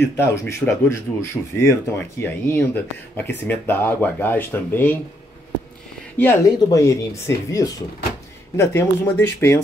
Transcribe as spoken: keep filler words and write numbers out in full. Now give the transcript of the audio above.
Tá? Os misturadores do chuveiro estão aqui ainda, o aquecimento da água a gás também. E além do banheirinho de serviço, ainda temos uma despensa.